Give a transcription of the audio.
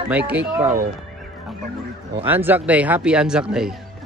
May cake pa oh. Ang paborito. Oh, Anzac Day. Happy Anzac Day.